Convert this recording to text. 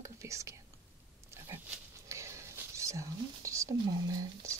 Scan. Okay. So, just a moment.